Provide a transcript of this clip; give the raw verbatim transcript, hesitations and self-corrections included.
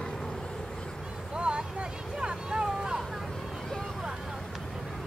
너 안 나, 유채 안 나와. 유채 얼굴 안 나와.